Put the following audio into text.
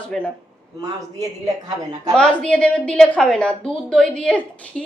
আসবে না। মাছ দিয়ে দিলে খাবে না। মাছ দিয়ে দেবে দিলে খাবে না, দুধ দই দিয়ে।